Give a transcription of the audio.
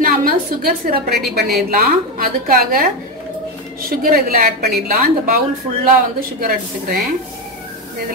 நாம sugar syrup ready பண்ணிடலாம். அதுக்காக சுகர் இதில் ஆட் பண்ணிடலாம். இந்த பவுல் ஃபுல்லாக வந்து சுகர் எடுத்துக்கிறேன். இதில்.